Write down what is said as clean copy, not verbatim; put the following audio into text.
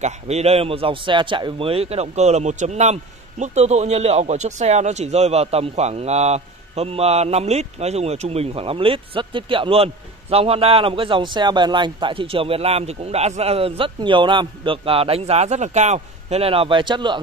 Cả vì đây là một dòng xe chạy với cái động cơ là 1.5. Mức tiêu thụ nhiên liệu của chiếc xe nó chỉ rơi vào tầm khoảng hơn 5 lít, nói chung là trung bình khoảng 5 lít, rất tiết kiệm luôn. Dòng Honda là một cái dòng xe bền lành tại thị trường Việt Nam thì cũng đã rất nhiều năm được đánh giá rất là cao. Thế nên là về chất lượng.